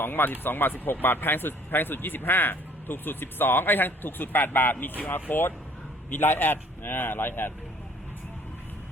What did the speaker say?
2 บาท 12 บาท 16 บาท แพงสุดแพงสุด 25 ถูกสุด 12 ไอ้ทางถูกสุด 8 บาท มี QR code มี Line แอดLine แอด